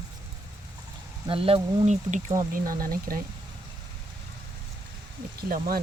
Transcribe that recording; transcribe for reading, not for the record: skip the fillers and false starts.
நல்லா ஊனி பிடிக்கும் அப்படின்னு நான் நினைக்கிறேன். வைக்கலாமா?